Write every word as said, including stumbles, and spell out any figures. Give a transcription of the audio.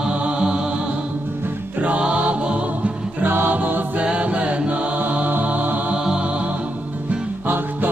Траво, траво зелена. А хто